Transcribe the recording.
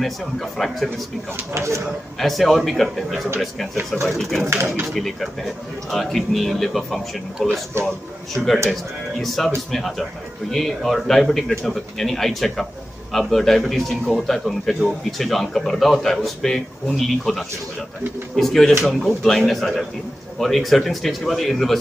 से उनका fracture risk भी कम होता है। ऐसे और भी करते हैं, जैसे breast cancer, cervical cancer इसके लिए करते हैं, kidney, liver function, cholesterol, sugar test, ये सब इसमें आ जाता है। तो ये और डायबिटिक रेटिनोपैथी यानी आई चेकअप। अब डायबिटीज़ जिनको होता है तो उनके जो पीछे जो आंख का पर्दा होता है उस पर खून लीक होना शुरू हो जाता है, इसकी वजह से उनको ब्लाइंडनेस आ जाती है और एक सर्टेन स्टेज के बाद।